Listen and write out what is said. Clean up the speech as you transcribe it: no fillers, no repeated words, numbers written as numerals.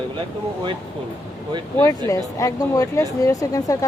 এগুলো একদম weightful, weightless, একদম ওয়েটলেস, জিরো সিকোয়েন্সের কাজ।